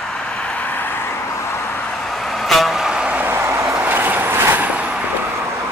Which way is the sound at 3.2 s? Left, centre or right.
Right.